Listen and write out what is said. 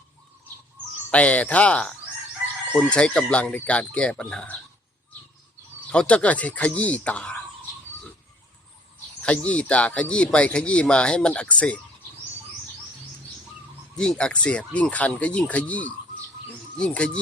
แต่ถ้า คนใช้กำลังในการแก้ปัญหา เขาจะก็ขยี้ตา ขยี้ตา ขยี้ไปขยี้มาให้มันอักเสบ ยิ่งอักเสบยิ่งคันก็ยิ่งขยี้ ยิ่งขยี้